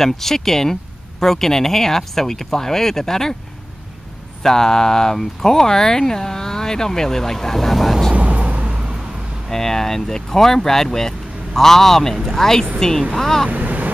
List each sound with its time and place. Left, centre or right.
0.0 s speech: centre
4.4 s speech: centre
8.1 s vehicle: right
9.5 s speech: centre
13.5 s wind noise: right